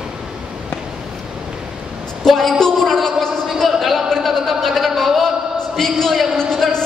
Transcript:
Itu pun adalah kuasa speaker. Dalam perintah tetap mengatakan bahawa speaker yang menentukan.